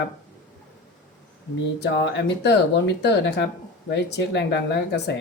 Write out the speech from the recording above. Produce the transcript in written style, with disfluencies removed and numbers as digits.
มีจอแอมมิเตอร์โวลต์มิเตอร์นะครับ ไว้เช็คแรงดันและกระแส